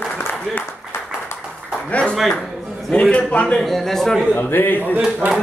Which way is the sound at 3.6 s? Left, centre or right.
Centre.